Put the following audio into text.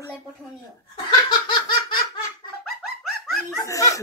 पठाउने हो।